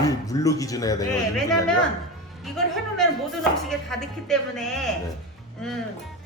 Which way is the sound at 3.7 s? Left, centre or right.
Centre.